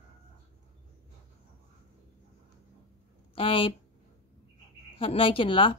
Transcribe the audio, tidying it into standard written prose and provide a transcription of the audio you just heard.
ឯស្ថិតនៅចន្លោះ។